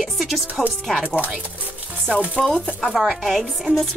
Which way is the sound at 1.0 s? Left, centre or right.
Right.